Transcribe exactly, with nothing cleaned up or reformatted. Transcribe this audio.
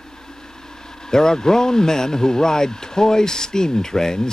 There are grown men who ride toy steam trains.